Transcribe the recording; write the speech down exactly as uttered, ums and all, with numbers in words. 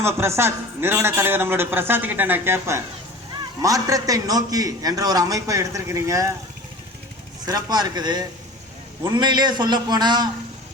நம்ம பிரசாத், நிறுவன தலைவர் நம்மளுடைய பிரசாத் கிட்ட நான் கேட்பேன், மாற்றத்தை நோக்கி என்ற ஒரு அமைப்பை எடுத்திருக்கிறீங்க, சிறப்பாக இருக்குது. உண்மையிலேயே சொல்ல போனால்.